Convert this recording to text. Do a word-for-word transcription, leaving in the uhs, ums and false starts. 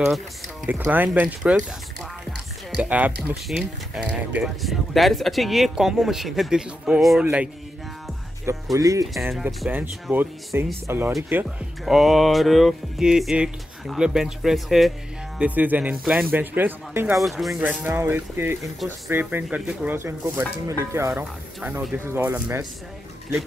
Decline bench press, the ab machine, and that is, अच्छा ये combo machine है। This is for like the pulley and the bench, both things a lot here. और ये एक singular bench press है। This is an incline bench press. Thing I was doing right now is कि इनको spray paint करके थोड़ा सा इनको वर्किंग में लेके आ रहा हूँ। I know this is all a mess.